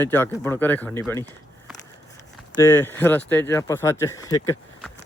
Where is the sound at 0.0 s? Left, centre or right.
Centre.